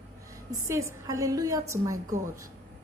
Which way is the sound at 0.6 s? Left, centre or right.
Centre.